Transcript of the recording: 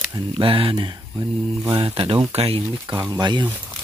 Hình ba nè, bên qua tà đốn cây không biết còn bẫy không.